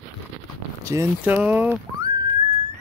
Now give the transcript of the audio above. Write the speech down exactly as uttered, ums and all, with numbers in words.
Gentle.